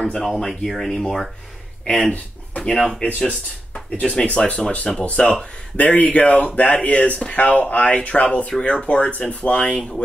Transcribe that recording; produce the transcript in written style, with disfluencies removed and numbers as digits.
And all my gear anymore. And you know, it just makes life so much simple. So there you go. That is how I travel through airports and flying.